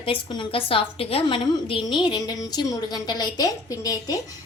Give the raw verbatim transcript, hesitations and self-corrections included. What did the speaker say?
కలిపేసుకున్నాక సాఫ్ట్గా మనం దీన్ని రెండు నుంచి మూడు గంటలు అయితే పిండి అయితే.